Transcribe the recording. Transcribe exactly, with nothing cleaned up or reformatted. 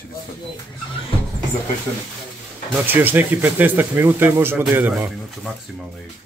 Zapečeno. Znači, još neki petnaestak minuta i možemo da jedemo. Minuta maksimalno i.